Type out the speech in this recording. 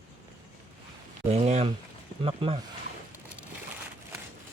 สวยงามมากๆ